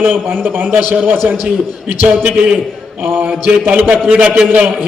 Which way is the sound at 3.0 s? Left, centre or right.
Right.